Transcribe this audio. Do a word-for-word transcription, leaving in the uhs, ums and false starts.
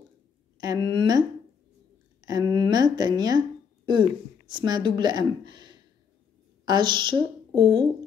M M تانية E، اسمها double M، H O.